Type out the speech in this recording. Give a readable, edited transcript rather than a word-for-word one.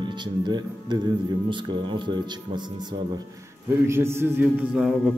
içinde dediğiniz gibi muskaların ortaya çıkmasını sağlar. Ve ücretsiz yıldızname.